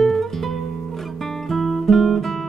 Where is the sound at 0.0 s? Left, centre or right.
Centre.